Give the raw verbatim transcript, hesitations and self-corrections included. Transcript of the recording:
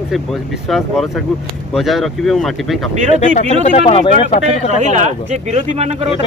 ସେ ବିଶ୍ୱାସ ଭରସାକୁ ବଜାୟ ରଖିବି ଏବଂ ମାଟି ପାଇଁ କାମ। ବିରୋଧୀ ବିରୋଧୀ ରହିଲା ଯେ ବିରୋଧୀ ମାନଙ୍କର।